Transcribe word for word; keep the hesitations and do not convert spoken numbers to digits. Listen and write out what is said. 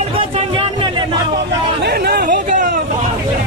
संज्ञान में लेना होगा, लेना होगा।